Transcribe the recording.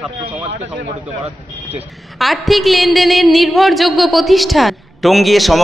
ছাত্র সমাজকে সংগঠিত করার চেষ্টা। আর্থিক লেনদেনের নির্ভরযোগ্য প্রতিষ্ঠান। টঙ্গী।